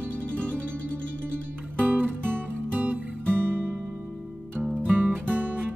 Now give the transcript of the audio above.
(no speech)